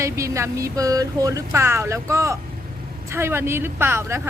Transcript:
บิลนะมีเบอร์โทรหรือเปล่า แล้วก็ ใช่วันนี้หรือเปล่านะคะ